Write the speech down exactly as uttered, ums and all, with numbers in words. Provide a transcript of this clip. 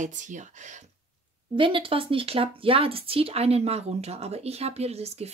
Jetzt hier. Wenn etwas nicht klappt, ja, das zieht einen mal runter. Aber ich habe hier das Gefühl,